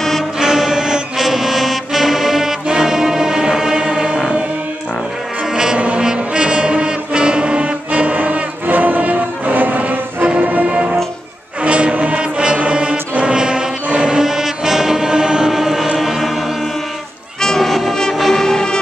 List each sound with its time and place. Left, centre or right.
0.4 s brass instrument: centre
5.5 s brass instrument: centre
13.9 s music: centre
16.0 s choir: centre
17.4 s music: centre